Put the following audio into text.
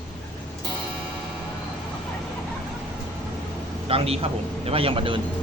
ดังดีครับผม แต่ว่ายังบ่เดิน